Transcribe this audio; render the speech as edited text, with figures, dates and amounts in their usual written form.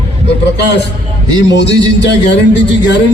तर प्रकाश, ही मोदीजींच्या गॅरंटीची गॅरंटी.